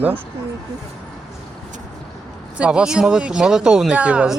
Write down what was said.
Да? Це А вас віруючі, молитовники вас,